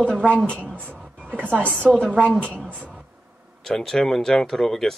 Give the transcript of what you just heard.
The rankings. Because I saw the rankings. 전체 문장 들어보겠습니다.